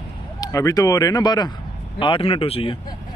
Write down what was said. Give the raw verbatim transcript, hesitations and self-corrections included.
अभी तो वो हो रहे हैं ना बारह, आठ मिनट हो चाहिए।